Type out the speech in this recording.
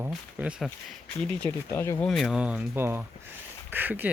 그래서 이리저리 따져보면 뭐 크게.